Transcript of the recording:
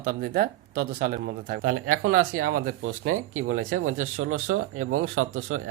শতাব্দীতে তত সালের মধ্যে থাকবে। তাহলে এখন আসি আমাদের প্রশ্নে, কি বলেছে? বলছে 1600 এবং 1700।